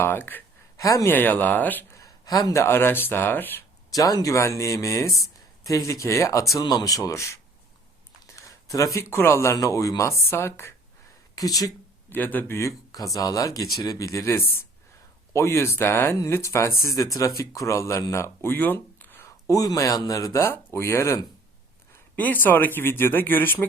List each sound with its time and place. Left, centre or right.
0.0 s speech: left
0.8 s speech: left
1.1 s speech: left
1.9 s speech: left
3.9 s speech: left
6.6 s speech: left
8.4 s speech: left
11.3 s speech: left
12.0 s speech: left
12.5 s speech: left
18.5 s a sound: left
19.5 s speech: left
21.9 s speech: left